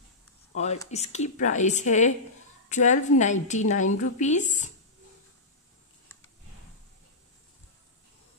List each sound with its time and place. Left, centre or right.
0.6 s a woman's voice: centre